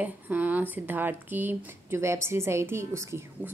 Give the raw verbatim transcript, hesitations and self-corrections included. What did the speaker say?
हाँ, सिद्धार्थ की जो वेब सीरीज़ आई थी उसकी। उस।